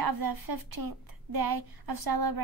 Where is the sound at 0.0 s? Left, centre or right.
Right.